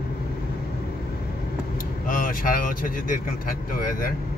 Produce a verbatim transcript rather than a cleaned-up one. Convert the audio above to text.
সারা বছর যদি এরকম থাকতো ওয়েদার।